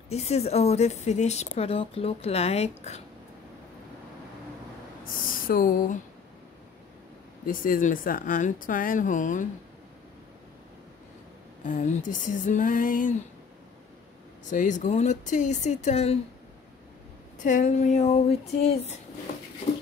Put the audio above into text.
This is how the finished product look like. So this is Mr. Antoine own, and this is mine. So he's gonna taste it and tell me how it is.